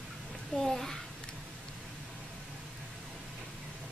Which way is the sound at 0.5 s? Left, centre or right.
Centre.